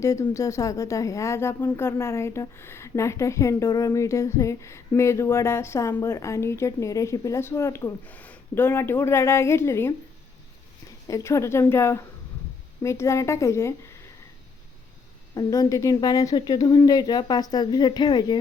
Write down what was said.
ते तुमचं स्वागत आहे. आज आपण करणार आहे तर नाश्ता सेंटरवर मिळते तसे मेदूवडा, सांबर आणि चटणी. रेसिपीला सुरुवात करू. 2 वाटी उडदा डाळ घेतलेली, एक छोटा चमचा मेथीदाणे टाकायचे आणि 2 ते 3 पाण्यात स्वच्छ धुवून द्यायचं, 5 तास भिजत ठेवायचे.